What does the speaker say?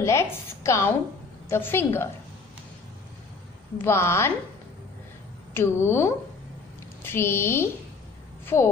Let's count the finger. 1, 2, 3, 4.